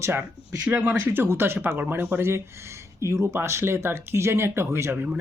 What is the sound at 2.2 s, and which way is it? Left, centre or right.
Speech, right.